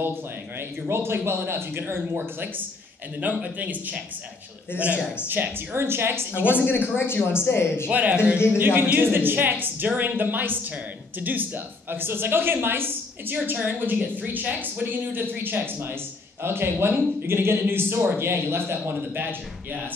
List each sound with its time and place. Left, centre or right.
0.0 s a woman's voice: right
5.3 s a woman's voice: right
6.4 s speech: left
7.8 s a woman's voice: right